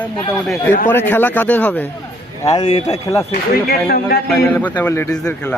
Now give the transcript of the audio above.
মোটামুটি। এরপরে খেলা কাদের হবে? আর এটা খেলা শেষ হলে ফাইনাল হবে, ফাইনালের পর আবার লেডিসদের খেলা।